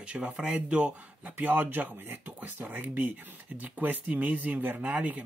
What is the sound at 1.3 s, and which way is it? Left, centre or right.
Speech, right.